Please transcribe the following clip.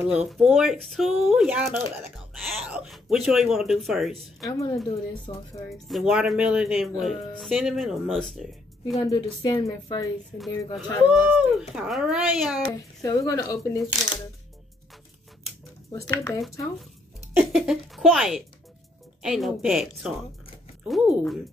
Little forks too. Y'all know that I go down. Which one you want to do first? I'm gonna do this one first. The watermelon and what? Cinnamon or mustard? We're gonna do the cinnamon first, and then we're gonna try the mustard. All right, y'all. Okay, so we're gonna open this water. What's that back talk? Quiet. Ain't no back talk. Ooh.